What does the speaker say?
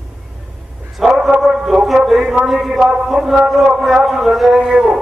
छल कपट धोखे बेईमानी की बात खुद ना करो, अपने आप सुधर जाएंगे वो।